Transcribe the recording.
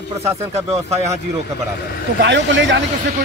प्रशासन का व्यवस्था यहाँ जीरो के बराबर है। तो गायों को ले जाने के उसमें कोई।